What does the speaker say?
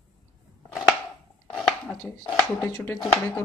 असे छोटे छोटे तुकडे करून.